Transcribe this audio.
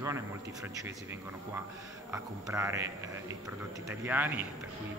Molti francesi vengono qua a comprare i prodotti italiani, per cui.